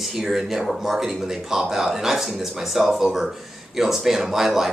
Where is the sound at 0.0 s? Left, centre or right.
Centre.